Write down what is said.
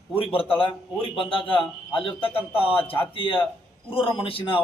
ಊರಿಗೆ ಬರ್ತಾಳೆ. ಊರಿಗೆ ಬಂದಾಗ ಅಲ್ಲಿರ್ತಕ್ಕಂಥ ಆ ಜಾತಿಯ ಕ್ರೂರ ಮನುಷ್ಯನ.